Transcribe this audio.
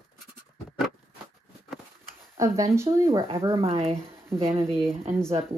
Eventually, wherever my vanity ends up